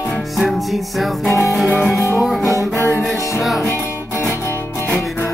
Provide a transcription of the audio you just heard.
17 South, get your feet on the floor, 'cause the very next stop, you'll be